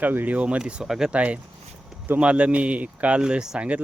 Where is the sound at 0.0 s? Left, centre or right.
Right; by 1.1 s centre.